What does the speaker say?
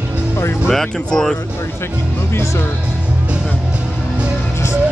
Are you Back and forth. Are you taking movies or just?